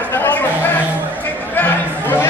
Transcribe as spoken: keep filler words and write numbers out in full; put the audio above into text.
Take the back.